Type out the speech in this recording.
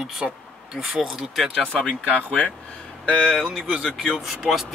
Só pelo forro do teto já sabem que carro é. A única coisa que eu vos posso